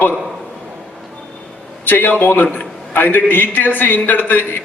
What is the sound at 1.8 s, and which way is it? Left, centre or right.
A man's voice, left.